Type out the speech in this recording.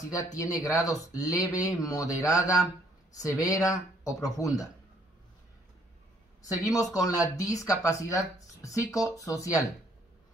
Tiene grados leve, moderada, severa o profunda. Seguimos con la discapacidad psicosocial.